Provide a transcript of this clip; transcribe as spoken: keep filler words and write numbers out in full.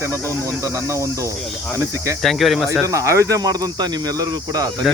ಅನ್ನೋದು ಒಂದು ಒಂದು ನನ್ನ ಒಂದು ಅನಿಸಿಕೆ. Thank you very much, sir. ಇದನ್ನ ಆಯೋಜನೆ ಮಾಡಿದಂತ ನಿಮ್ಮೆಲ್ಲರಿಗೂ ಕೂಡ.